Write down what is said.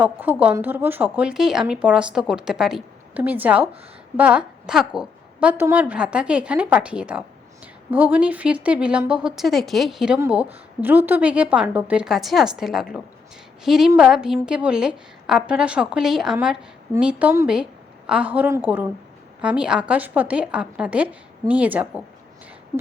যক্ষ গন্ধর্ব সকলকেই আমি পরাস্ত করতে পারি। তুমি যাও বা থাকো, বা তোমার ভ্রাতাকে এখানে পাঠিয়ে দাও। ভগিনী ফিরতে বিলম্ব হচ্ছে দেখে হিড়িম্ব দ্রুত বেগে পাণ্ডবদের কাছে আসতে লাগলো। হিড়িম্বা ভীমকে বললে, আপনারা সকলেই আমার নিতম্বে আহরণ করুন, আমি আকাশপথে আপনাদের নিয়ে যাব।